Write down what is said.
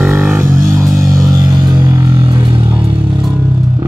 (no speech)